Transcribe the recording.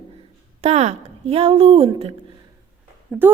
Так, я Лунтик.